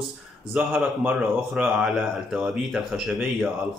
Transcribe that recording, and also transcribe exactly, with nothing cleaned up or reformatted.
ظهرت مرة أخرى على التوابيت الخشبية.